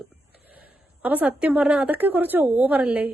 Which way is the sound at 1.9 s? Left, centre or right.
Right.